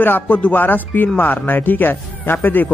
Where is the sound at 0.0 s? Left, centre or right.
Left.